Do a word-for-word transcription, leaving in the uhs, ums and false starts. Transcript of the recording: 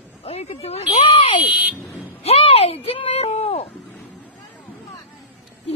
Oi ka du. Hey! Hey, ding mai ro.